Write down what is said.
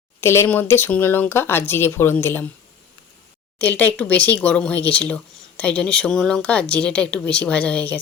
তেলের মধ্যে শুকনো লঙ্কা আর জিরে ফোড়ন দিলাম। তেলটা একটু বেশি গরম হয়ে গেছিলো, তাই জন্য শুকনো লঙ্কা আর জিরেটা একটু বেশি ভাজা হয়ে গেছে।